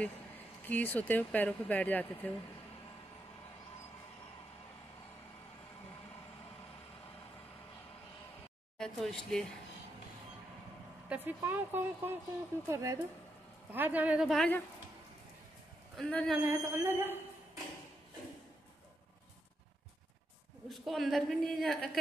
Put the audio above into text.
Keys होते हैं पैरों पे बैठ जाते थे वो। है तो इसलिए। तो फिर कौन कौन कौन कौन क्यों कर रहा है तू? बाहर जाना है तो बाहर जा, अंदर जाना है तो अंदर जा। उसको अंदर भी नहीं जा।